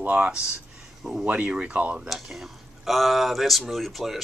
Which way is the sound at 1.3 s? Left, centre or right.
Right.